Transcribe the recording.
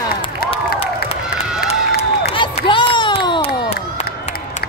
Let's go!